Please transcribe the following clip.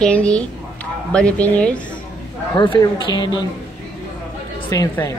Candy, Butterfingers. Her favorite candy, same thing.